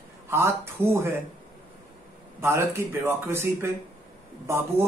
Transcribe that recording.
हाथ थू है भारत की ब्यूरोक्रेसी पे, बाबुओं।